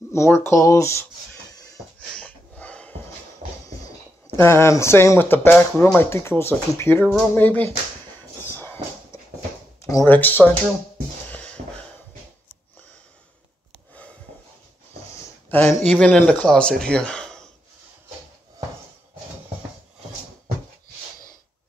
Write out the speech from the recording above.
More clothes. And same with the back room. I think it was a computer room maybe. Or exercise room. And even in the closet here.